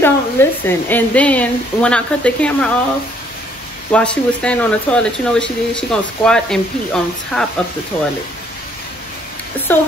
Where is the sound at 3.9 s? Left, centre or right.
Centre.